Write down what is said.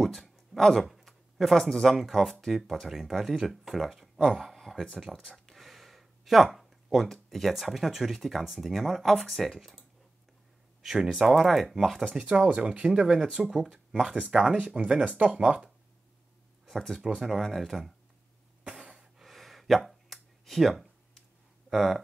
Gut, also wir fassen zusammen, kauft die Batterien bei Lidl vielleicht. Oh, habe ich jetzt nicht laut gesagt. Ja, und jetzt habe ich natürlich die ganzen Dinge mal aufgesägelt. Schöne Sauerei, macht das nicht zu Hause. Und Kinder, wenn ihr zuguckt, macht es gar nicht. Und wenn ihr es doch macht, sagt es bloß nicht euren Eltern. Ja, hier.